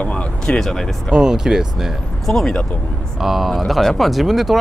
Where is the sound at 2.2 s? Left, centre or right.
Centre.